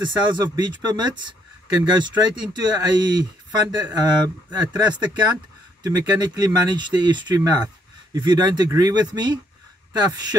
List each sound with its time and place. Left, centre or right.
0.0 s speech: centre